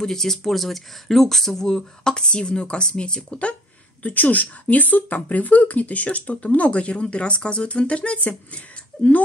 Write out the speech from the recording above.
Будете использовать люксовую, активную косметику, да? То чушь несут, там привыкнет, еще что-то. Много ерунды рассказывают в интернете. Но